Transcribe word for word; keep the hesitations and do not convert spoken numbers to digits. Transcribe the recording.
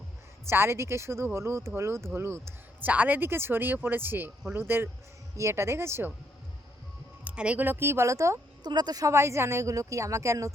চারিদিকে শুধু হলুদ হলুদ হলুদ, চারিদিকে ছড়িয়ে পড়েছে হলুদের ইয়েটা, দেখেছো? আর এগুলো কি বলো তো? তোমরা তো সবাই জানো এগুলো কি, আমাকে আর নতুন।